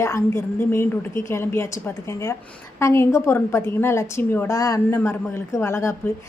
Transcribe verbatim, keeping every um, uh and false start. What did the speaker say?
அங்கேருந்து மெயின் ரோட்டுக்கு கிளம்பியாச்சு பார்த்துக்கோங்க. நாங்கள் எங்கே போகிறோன்னு பார்த்தீங்கன்னா, லட்சுமியோட அண்ணன் மருமகளுக்கு வளகாப்பு.